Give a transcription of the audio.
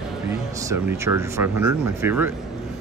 B70 Charger 500, my favorite.